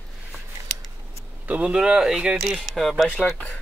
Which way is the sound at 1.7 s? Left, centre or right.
Centre.